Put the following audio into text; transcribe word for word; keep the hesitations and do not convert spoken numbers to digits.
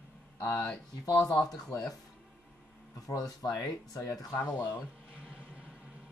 Uh, he falls off the cliff before this fight, so you have to climb alone.